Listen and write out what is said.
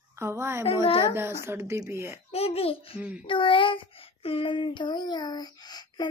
हवा है बहुत ज्यादा, सर्दी भी है। दीदी, तू है, मन तो ही आवे।